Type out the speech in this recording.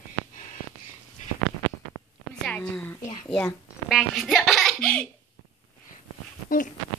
Massage. Yeah. Yeah. Back.